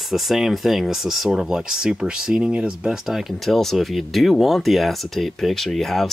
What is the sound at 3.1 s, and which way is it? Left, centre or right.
Speech, centre.